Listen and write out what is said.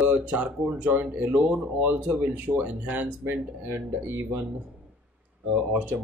Charcot joint alone also will show enhancement and even